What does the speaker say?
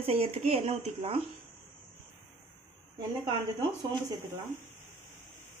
செய்யறதுக்கு எண்ணெய் ஊற்றிக்கலாம். எண்ணெய் காஞ்சதும் சோம்பு சேர்த்துக்கலாம்.